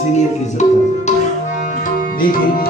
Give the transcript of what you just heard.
Senior की इज्जत करते। देखिए।